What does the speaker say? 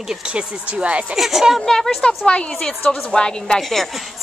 Give kisses to us. And her tail never stops wagging. You see, it's still just wagging back there.